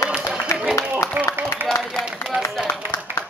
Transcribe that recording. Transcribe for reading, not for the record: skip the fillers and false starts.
いやいや、来ましたよ。